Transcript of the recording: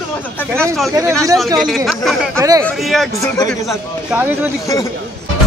बिना स्टॉल के, बिना स्टॉल के। अरे भाई के साथ कागज में लिख के।